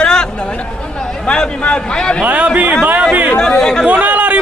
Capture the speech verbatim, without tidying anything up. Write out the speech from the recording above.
মায়াবী, মায়াবী, মায়াবী, মায়াবী কোনাল আর।